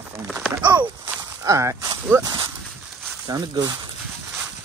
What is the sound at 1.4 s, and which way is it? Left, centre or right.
Speech, centre.